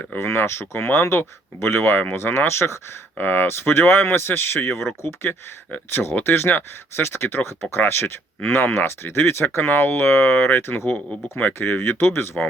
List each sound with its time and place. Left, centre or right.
0.2 s speech: left
3.2 s speech: left
5.3 s speech: left
5.9 s speech: left
11.3 s speech: left